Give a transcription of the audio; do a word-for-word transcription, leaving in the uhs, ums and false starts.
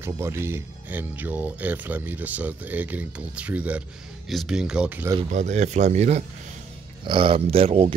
Body and your airflow meter, so the air getting pulled through that is being calculated by the airflow meter. Um, that all